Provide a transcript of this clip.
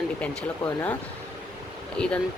పెంచలకోన. ఇదంతా.